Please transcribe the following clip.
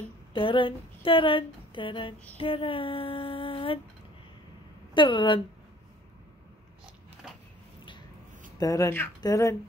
Taran, taran, taran, taran. Taran. Taran, taran.